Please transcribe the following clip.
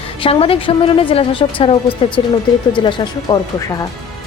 সাংবাদিক সম্মেলনে জেলাশাসক ছাড়া উপস্থিত ছিলেন অতিরিক্ত জেলাশাসক অর্ঘ্য সাহা।